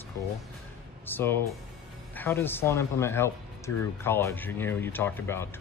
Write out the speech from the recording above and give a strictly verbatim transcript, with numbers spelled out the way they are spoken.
Cool. So how does Salon Implement help through college? You know, you talked about